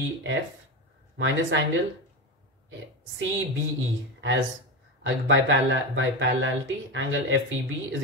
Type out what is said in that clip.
FEF minus angle CBE, as by parallelity angle FEB is